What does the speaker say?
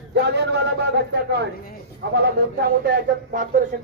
जालियनवाला बाग हत्याकांड. आम्हाला मोठ्या मोठ्या याच्यात मात्र.